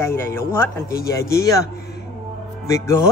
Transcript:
Đầy đủ hết, anh chị về chỉ việc rửa.